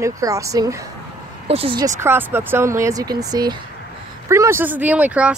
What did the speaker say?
New crossing, which is just crossbucks only, as you can see. Pretty much this is the only crossing.